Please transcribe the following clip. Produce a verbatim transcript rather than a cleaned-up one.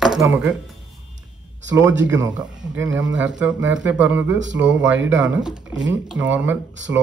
നമുക്ക് slow jig നോക്കാം. Okay, ഞാൻ നേരത്തെ നേരത്തെ പറഞ്ഞത് സ്ലോ വൈഡാണ്, ഇനി നോർമൽ സ്ലോ.